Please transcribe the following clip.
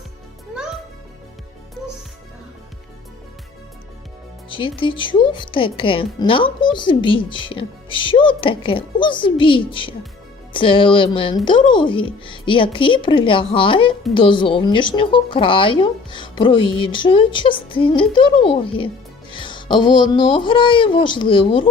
На кустах. Чи ти чув таке на узбіччя? Що таке узбіччя? Це елемент дороги, який прилягає до зовнішнього краю проїжджої частини дороги. Воно грає важливу